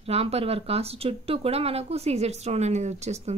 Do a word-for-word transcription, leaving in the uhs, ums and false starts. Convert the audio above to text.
Ram Parivar cost చుట్టూ కూడా మనకు సీజెడ్ స్టోన్ అనేది వచ్చేస్తుంది.